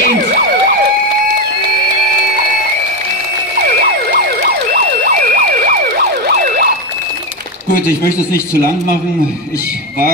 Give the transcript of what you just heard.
Gut, ich möchte es nicht zu lang machen. Ich war